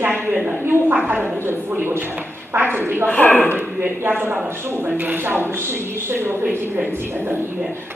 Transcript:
家医院呢，优化它的门诊服务流程，把整个一个号源的预约压缩到了15分钟。像我们市一、市六、瑞金、仁济等等医院。